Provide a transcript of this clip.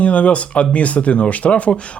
На вас адміністративного штрафу.